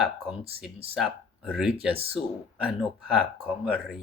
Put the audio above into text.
ของสินทรัพย์ หรือจะสู้อานุภาพของอริ